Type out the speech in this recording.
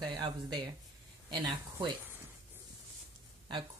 Okay, I was there. And I quit. I